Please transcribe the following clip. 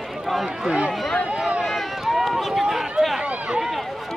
Look at that attack! Look at that.